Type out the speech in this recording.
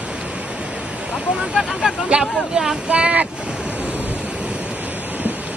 Pelampung angkat, angkat, pelampung. Pelampungnya angkat.